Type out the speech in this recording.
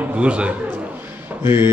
Dłużej.